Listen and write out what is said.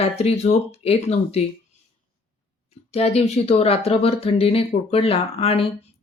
रात्री झोप येत नव्हती. त्या दिवशी तो रात्रभर थंडीने कुडकुडला आणि.